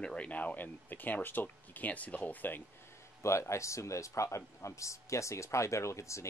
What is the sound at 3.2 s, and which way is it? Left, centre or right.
Speech, left.